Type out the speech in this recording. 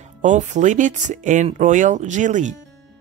Of lipids in royal jelly.